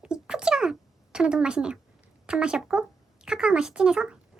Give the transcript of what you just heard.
이 쿠키가 저는 너무 맛있네요. 단맛이 없고 카카오 맛이 진해서.